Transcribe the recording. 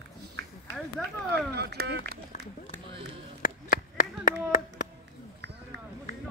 Ey, selber! Ehrenlos!